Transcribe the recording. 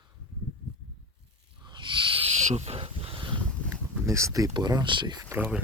Щоб нести поранше і в правильний.